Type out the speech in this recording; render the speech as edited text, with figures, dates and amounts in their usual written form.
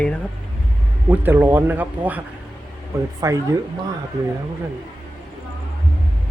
นะครับ อุ้ยแต่ร้อนนะครับ เพราะว่า เปิดไฟเยอะมากเลยนะทุกท่าน